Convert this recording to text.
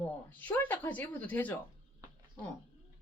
10월달까지 입어도 되죠?